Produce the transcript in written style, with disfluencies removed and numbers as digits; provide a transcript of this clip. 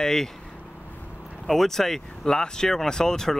I would say last year when I saw the tour